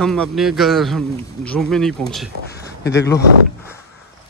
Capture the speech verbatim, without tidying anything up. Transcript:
हम अपने घर रूम में नहीं पहुंचे, ये देख लो।